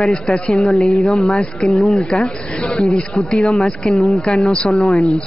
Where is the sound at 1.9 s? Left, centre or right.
Centre.